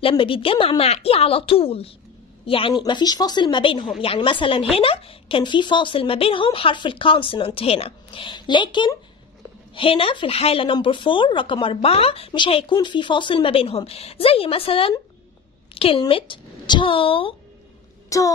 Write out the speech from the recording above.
لما بيتجمع مع E على طول، يعني مفيش فاصل ما بينهم. يعني مثلا هنا كان في فاصل ما بينهم حرف ال consonant هنا، لكن هنا في الحالة number 4، رقم 4، مش هيكون في فاصل ما بينهم، زي مثلا كلمة toe. Toe.